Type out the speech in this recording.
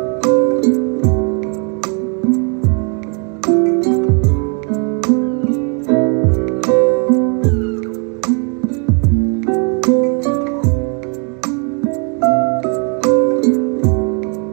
(no speech)